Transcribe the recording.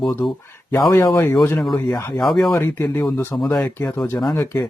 ಯಾವ ಯಾವ ಯೋಜನೆಗಳು ಯಾವ ಯಾವ ರೀತಿಯಲ್ಲಿ ಒಂದು ಸಮುದಾಯಕ್ಕೆ ಅಥವಾ ಜನಾಂಗಕ್ಕೆ.